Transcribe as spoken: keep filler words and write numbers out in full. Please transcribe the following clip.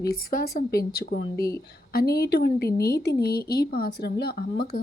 విశ్వాసం పెంచుకోండి అనేటువంటి నీతిని ఈ పాసురంలో అమ్మకు.